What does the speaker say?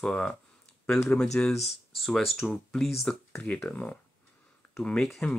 pilgrimages so as to please the Creator. No, to make him